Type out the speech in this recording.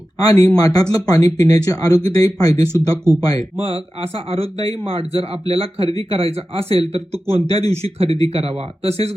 आणि माठातलं पाणी पिण्याचे आरोग्यदायी फायदे सुद्धा खूप आहेत. मग असा आरोग्यदायी माठ जर आपल्याला खरेदी करायचा असेल तर तो कोणत्या दिवशी खरेदी करावा, तसेच